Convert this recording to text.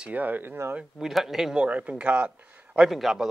No, we don't need more OpenCart. OpenCart, by the